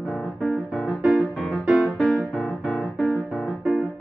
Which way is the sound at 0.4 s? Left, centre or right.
Centre.